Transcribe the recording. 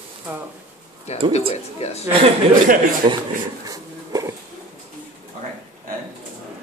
Yeah, do it, yes. Okay, and?